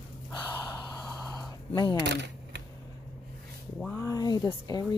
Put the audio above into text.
Man, why does every